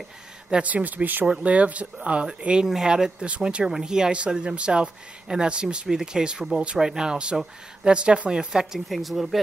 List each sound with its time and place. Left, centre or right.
0.5 s speech: right
8.8 s speech: centre